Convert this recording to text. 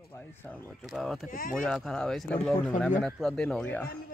भाई शाम हो चुका है और तबीयत बहुत ज़्यादा ख़राब है, इसलिए ब्लॉग नहीं बनाया मैंने, पूरा दिन हो गया।